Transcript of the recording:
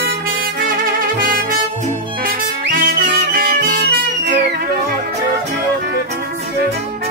Deja que yo te busque.